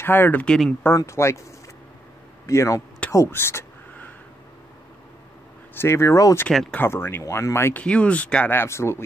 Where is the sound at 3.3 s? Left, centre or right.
Left.